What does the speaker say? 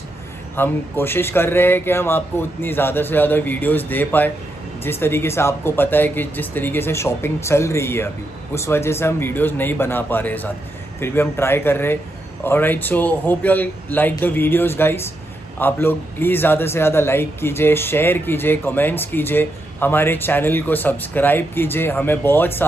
हम कोशिश कर रहे हैं कि हम आपको उतनी ज़्यादा से ज़्यादा वीडियोस दे पाए। जिस तरीके से आपको पता है कि जिस तरीके से शॉपिंग चल रही है अभी, उस वजह से हम वीडियोस नहीं बना पा रहे हैं साथ, फिर भी हम ट्राई कर रहे हैं। Alright, so hope you all like the videos guys. आप लोग प्लीज़ ज़्यादा से ज़्यादा लाइक कीजिए, शेयर कीजिए, कमेंट्स कीजिए, हमारे चैनल को सब्सक्राइब कीजिए। हमें बहुत।